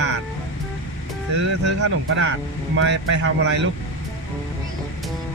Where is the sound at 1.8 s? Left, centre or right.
Right.